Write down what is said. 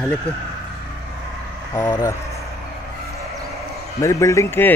महले पे और मेरी बिल्डिंग के।